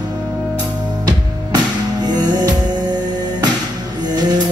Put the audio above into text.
Yeah.